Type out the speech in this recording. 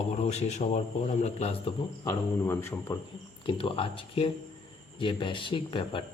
অবরোহ শেষ হওয়ার পর আমরা ক্লাস দেবো আরোহ অনুমান সম্পর্কে। কিন্তু আজকের যে বেসিক ব্যাপারটা।